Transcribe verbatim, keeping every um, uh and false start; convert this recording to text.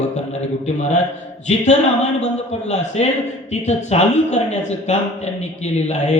करणारे गुट्टे महाराज, जिथं रामायण बंद पडलं असेल तिथं चालू करण्याचं काम त्यांनी केलेलं आहे.